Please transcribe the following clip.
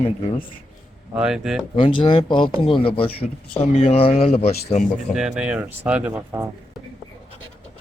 Ediyoruz. Haydi. Önceden hep altın golle başlıyorduk. Bu sefer milyonerlerle başlayalım bakalım. Millionaires. Hadi bakalım.